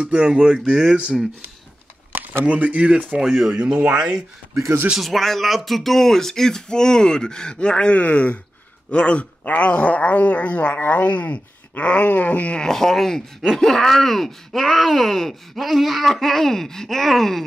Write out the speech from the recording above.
Sit there and go like this, and I'm going to eat it for you. You know why? Because this is what I love to do, is eat food.